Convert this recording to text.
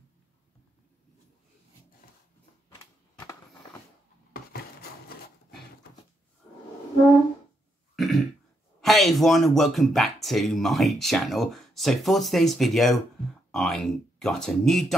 Hey everyone, and welcome back to my channel. So for today's video, I got a new